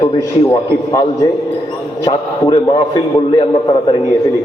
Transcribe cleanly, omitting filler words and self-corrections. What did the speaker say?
বেশি ওয়াকিফ আল যে চাঁদপুরে মাহফিল বললে আমরা তাড়াতাড়ি নিয়ে ফেলি।